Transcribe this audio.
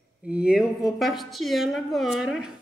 E eu vou partir ela agora.